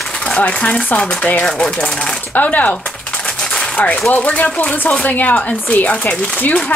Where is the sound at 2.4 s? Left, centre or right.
Left.